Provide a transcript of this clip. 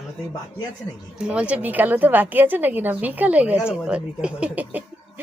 বাকি আছে নাকি? বলছে বিকাল হতে বাকি আছে নাকি? না বিকাল হয়ে গেছে। বলছে বিকাল।